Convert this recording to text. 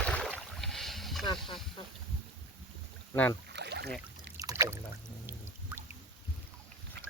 นั่น เนี่ย เสียงดัง